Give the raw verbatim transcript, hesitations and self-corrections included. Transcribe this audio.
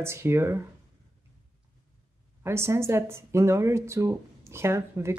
Here, I sense that in order to have